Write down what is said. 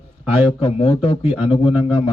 ఆ యొక్క మోటోకి అనుగుణంగా.